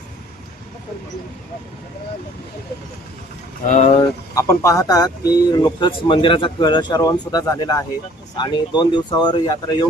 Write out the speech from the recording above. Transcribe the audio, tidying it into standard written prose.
आपण पाहत आहात की नुकतंच मंदिराचा कलशारोहण सुद्धा झालेला आहे आणि 2 दिवसावर यात्रा येऊन.